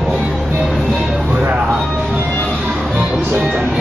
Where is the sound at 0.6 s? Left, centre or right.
Centre.